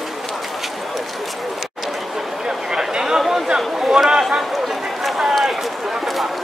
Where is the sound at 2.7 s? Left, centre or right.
Right.